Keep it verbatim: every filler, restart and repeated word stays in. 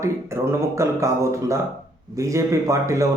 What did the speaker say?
రెండు ముక్కలు కాబోతుందా? బీజేపీ పార్టీలో.